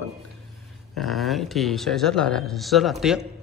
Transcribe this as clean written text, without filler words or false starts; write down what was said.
Đấy, thì sẽ rất là tiếc.